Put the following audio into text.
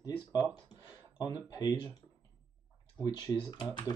This part on a page, which is the